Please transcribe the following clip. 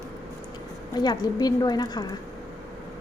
ประหยัดริบบิ้นด้วยนะคะ